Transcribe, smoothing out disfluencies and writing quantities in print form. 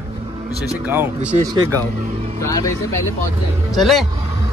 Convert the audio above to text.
विशेष गांव। विशेष के गांव। 4 बजे से पहले पहुंच जाए। चले।